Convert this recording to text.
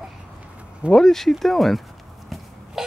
What is she doing?